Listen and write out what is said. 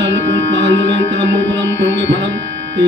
पुष्पांजलि ताम्बूलं भृंगफलं।